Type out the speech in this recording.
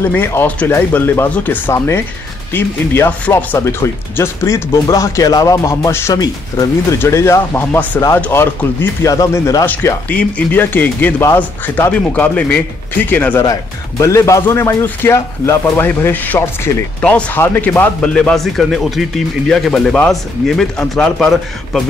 में ऑस्ट्रेलियाई बल्लेबाजों के सामने team India flop साबित हुई। जसप्रीत बुमराह के अलावा मोहम्मद शमी, रविंद्र जडेजा, मोहम्मद सिराज और कुलदीप यादव ने निराश किया। टीम इंडिया के गेंदबाज खिताबी मुकाबले में फीके नजर आए। बल्लेबाजों ने मायूस किया, लापरवाही भरे शॉट्स खेले। टॉस हारने के बाद बल्लेबाजी करने उतरी टीम इंडिया के बल्लेबाज नियमित अंतराल पर।